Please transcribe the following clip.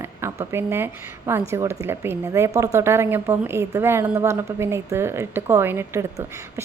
അപ്പോൾ പിന്നെ വാങ്ങിച്ചു കൊടുത്തില്ല. പിന്നെ ഇതേ പുറത്തോട്ട് ഇറങ്ങിയപ്പം ഇത് വേണമെന്ന് പറഞ്ഞപ്പോൾ പിന്നെ ഇത് ഇട്ട് കോയിൻ ഇട്ടെടുത്തു. പക്ഷേ.